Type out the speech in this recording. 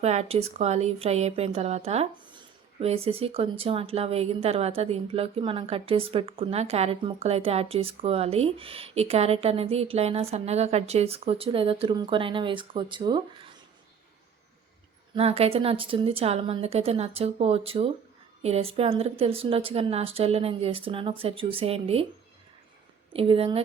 Add చేసుకోవాలి. Fry అయిపోయిన తర్వాత వేసేసి కొంచెం అట్లా వేగిన తర్వాత దీంట్లోకి మనం కట్ చేసి పెట్టుకున్న క్యారెట్ ముక్కలు అయితే యాడ్ చేసుకోవాలి. ఈ క్యారెట్ అనేది ఇట్లయినా సన్నగా కట్ చేసుకోవచ్చు, లేదా తురుముకొనైనా వేసుకోవచ్చు. నాకైతే నచ్చుతుంది, చాలామందికి అయితే నచ్చకపోవచ్చు. ఈ రెసిపీ అందరికీ తెలిసి ఉండొచ్చు, కానీ నా స్టైల్లో నేను చేస్తున్నాను, ఒకసారి చూసేయండి. ఈ విధంగా.